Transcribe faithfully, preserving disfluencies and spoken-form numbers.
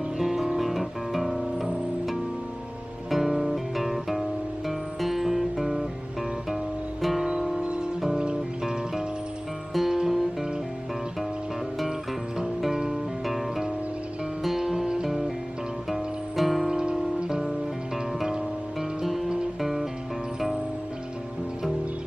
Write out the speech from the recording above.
(no speech)